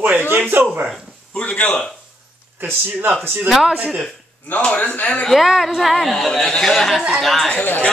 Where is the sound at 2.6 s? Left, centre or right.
Right.